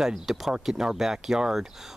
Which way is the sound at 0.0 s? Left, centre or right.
Centre.